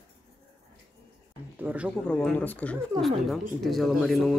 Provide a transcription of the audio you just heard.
Творожок попробовала, ну расскажи, вкусно, да? Ты взяла маринованную.